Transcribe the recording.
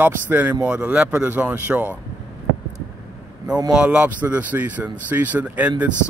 Lobster anymore. The leopard is on shore. No more lobster this season. Season ended.